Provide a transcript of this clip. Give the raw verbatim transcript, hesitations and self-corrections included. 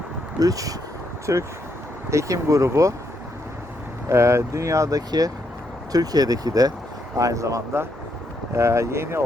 Üç Türk hekim grubu e, dünyadaki, Türkiye'deki de aynı zamanda e, yeni.